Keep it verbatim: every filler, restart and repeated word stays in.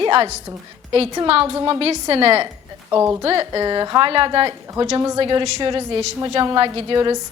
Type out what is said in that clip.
Açtım. Eğitim aldığıma bir sene oldu. Ee, hala da hocamızla görüşüyoruz. Yeşim hocamla gidiyoruz.